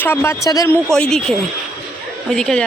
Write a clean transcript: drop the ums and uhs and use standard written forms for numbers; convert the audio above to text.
সব বাচ্চাদের মুখ ওইদিকে ওইদিকে।